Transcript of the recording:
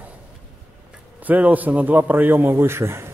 Целился на два проема выше.